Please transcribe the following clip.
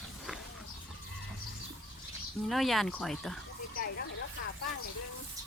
นี่เรายานข่อยตัว ไก่แล้วให้เราขาป้างให้เบิ่ง